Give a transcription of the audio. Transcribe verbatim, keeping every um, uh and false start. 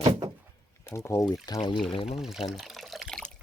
ทั้งโควิดทั้งไอ้นี่เลยมั้งฉัน